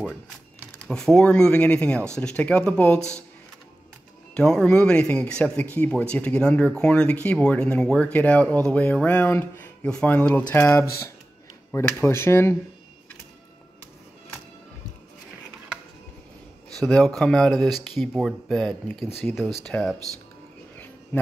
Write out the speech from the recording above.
Before removing anything else. So just take out the bolts. Don't remove anything except the keyboard. So you have to get under a corner of the keyboard and then work it out all the way around. You'll find little tabs where to push in. So they'll come out of this keyboard bed. You can see those tabs.